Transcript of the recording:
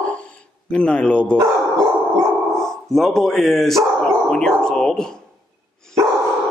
Good night, Lobo. Lobo is 1 year old.